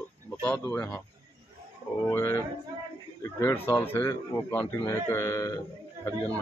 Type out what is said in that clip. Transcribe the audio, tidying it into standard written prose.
बता दो यहाँ। वो 1-1.5 साल से वो कांटी में एक हरिजन।